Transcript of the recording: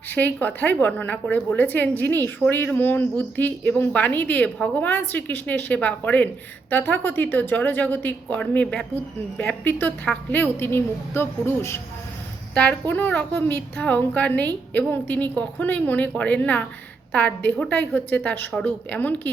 সেই কথাই বর্ণনা করে বলেছেন, যিনি শরীর, মন, বুদ্ধি এবং বাণী দিয়ে ভগবান শ্রীকৃষ্ণের সেবা করেন, তথাকথিত জড়জাগতিক কর্মে ব্যাপৃত থাকলেও তিনি মুক্ত পুরুষ। তার কোনো রকম মিথ্যা অহংকার নেই এবং তিনি কখনোই মনে করেন না তার দেহটাই হচ্ছে তার স্বরূপ। এমনকি।